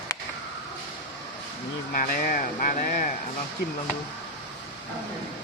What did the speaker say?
นี่มาแล้วมาแล้วเอาลองจิ้มลองดู